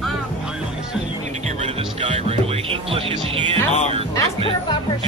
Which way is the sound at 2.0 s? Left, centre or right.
Centre.